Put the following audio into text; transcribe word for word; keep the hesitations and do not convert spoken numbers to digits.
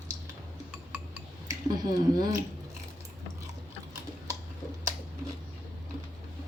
อือหือ